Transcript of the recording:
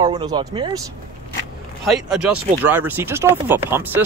Power windows, locks, mirrors. Height adjustable driver seat just off of a pump system.